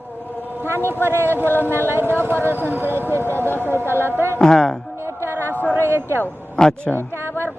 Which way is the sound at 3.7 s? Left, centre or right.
Right.